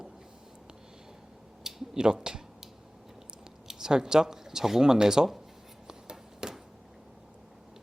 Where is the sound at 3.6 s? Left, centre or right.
Centre.